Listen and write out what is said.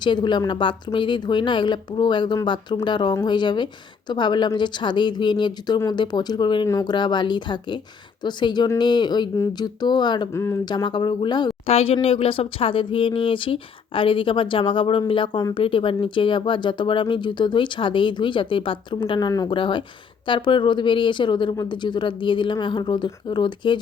ধুলাম না, বাথরুমে যদি ধুই না এগুলো পুরো একদম বাথরুমটা রং হয়ে যাবে। তো ভাবলাম যে ছাদেই ধুয়ে নিয়ে, জুতোর মধ্যে প্রচুর পরিমাণে নোংরা বালি থাকে, তো সেই জন্যে ওই জুতো আর জামা কাপড়গুলো তাই জন্য এগুলো সব ছাদে ধুয়ে নিয়েছি। আর এদিকে আমার জামা কাপড়ও মেলা কমপ্লিট, এবার নিচে যাবো। আর যতবার আমি জুতো ধুই ছাদেই ধুই, যাতে বাথরুমটা না নোংরা হয়। তারপরে রোদ বেরিয়েছে, রোদের মধ্যে জুতোটা দিয়ে দিলাম। এখন রোদ খেয়ে।